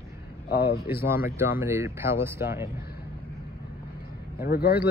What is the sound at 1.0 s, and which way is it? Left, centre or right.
A man's voice, centre.